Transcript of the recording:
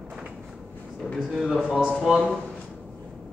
So this is the first one.